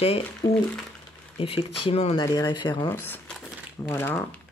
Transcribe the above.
Où effectivement on a les références. Voilà.